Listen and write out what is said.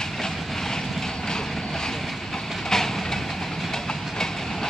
(no speech)